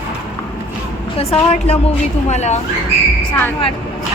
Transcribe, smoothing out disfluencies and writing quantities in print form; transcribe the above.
कसा वाटला मूवी तुम्हाला? छान वाटलं.